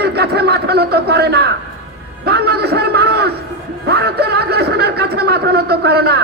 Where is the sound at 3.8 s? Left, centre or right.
Right.